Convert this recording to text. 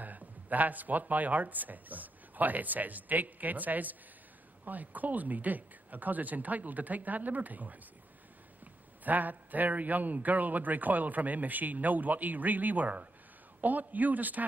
That's what my heart says. Why, it says Dick, it says. Why, it calls me Dick because it's entitled to take that liberty. Oh, I see. That there young girl would recoil from him if she knowed what he really were. Ought you to stand